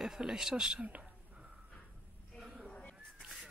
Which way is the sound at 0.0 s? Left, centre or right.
Centre.